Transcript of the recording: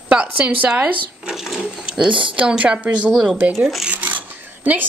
About the same size. The Stone Chopper is a little bigger. Next